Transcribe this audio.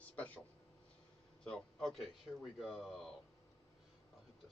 Special. So, okay, here we go. I'll hit the